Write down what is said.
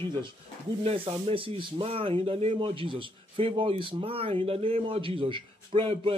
Jesus. Goodness and mercy is mine in the name of Jesus. Favor is mine in the name of Jesus. Pray, pray.